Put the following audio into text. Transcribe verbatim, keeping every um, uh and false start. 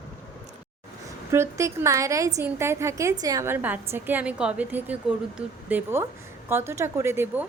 প্রত্যেক মায়েরাই চিন্তায় থাকে যে আমার বাচ্চাকে আমি কবে থেকে গরুর দুধ দেব, কতটা করে দেব।